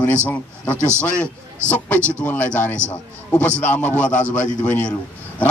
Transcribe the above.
हुनेछौँ र त्यो श्रेय सबै चितवनलाई जानेछ। उपस्थित आमा बुवा, दाजुभाइ, दिदीबहिनीहरू।